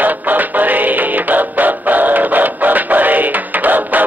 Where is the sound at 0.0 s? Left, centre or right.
Right.